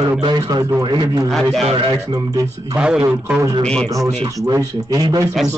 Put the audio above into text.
Banks started doing interviews and they started asking him did he feel closure about the whole situation. And he basically